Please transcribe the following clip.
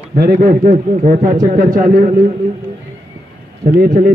Very good, चौथा चक्कर चालू। चलिए चलिए।